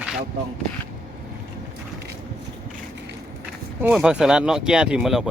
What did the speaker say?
เตาตอง โอ้ยผักสลัดเนาะแก่ถิ่มหมดแล้ว